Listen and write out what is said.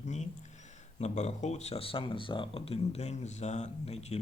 Дні на барахолці, а саме за один день за неділю.